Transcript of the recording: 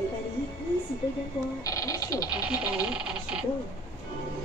拜二，248点半，阿叔福气台，阿叔讲。